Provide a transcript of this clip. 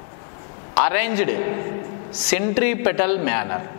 Arranged centripetal manner.